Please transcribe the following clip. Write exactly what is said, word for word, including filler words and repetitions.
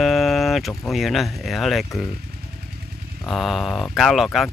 Trong phong nhiêu nè, hay là cứ ờ cao lò cao.